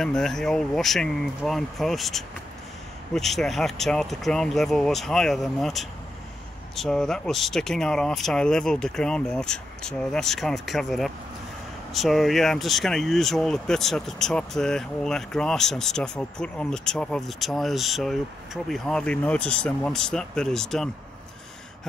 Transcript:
In there, the old washing line post, which they hacked out. The ground level was higher than that, so that was sticking out after I leveled the ground out, so that's kind of covered up. So yeah, I'm just going to use all the bits at the top there, all that grass and stuff I'll put on the top of the tires, so you'll probably hardly notice them once that bit is done.